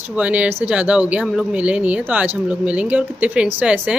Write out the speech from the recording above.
1 year से ज़्यादा हो गया हम लोग मिले नहीं है, तो आज हम लोग मिलेंगे। और कितने फ्रेंड्स तो ऐसे हैं।